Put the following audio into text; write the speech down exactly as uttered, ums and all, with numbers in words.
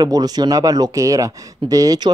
Revolucionaba lo que era. De hecho,